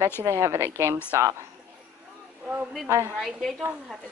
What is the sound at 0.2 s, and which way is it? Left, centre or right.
Speech, right.